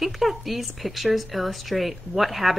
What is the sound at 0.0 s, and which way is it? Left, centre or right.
Speech, centre.